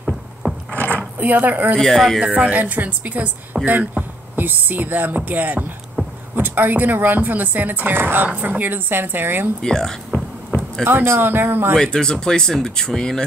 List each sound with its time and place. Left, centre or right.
0.0 s scrape: centre
0.7 s a sound: left
1.1 s speech: right
1.8 s speech: centre
2.1 s speech: right
9.6 s speech: centre
10.8 s speech: right
11.7 s speech: centre